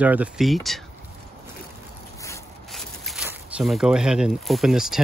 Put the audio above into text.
Are the feet. So I'm gonna go ahead and open this tent.